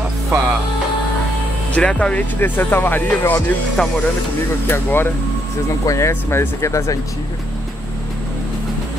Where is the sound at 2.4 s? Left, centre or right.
Left.